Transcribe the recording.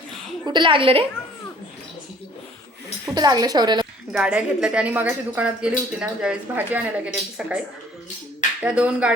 कुठे लागलं रे? कुठे लागलं शौर्याला? गाड्या घेतल्या त्याने. मगाशी दुकानात गेली होती ना, ज्यावेळेस भाजी आणायला गेली होती सकाळी, त्या दोन गाड्या.